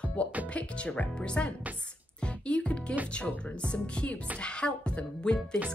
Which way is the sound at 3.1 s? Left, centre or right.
Left.